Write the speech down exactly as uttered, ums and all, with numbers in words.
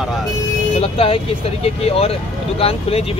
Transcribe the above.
रहा है। तो लगता है कि इस तरीके की और दुकान खुले जी।